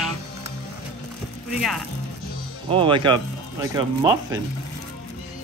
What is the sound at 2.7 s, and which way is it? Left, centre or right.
Speech, centre.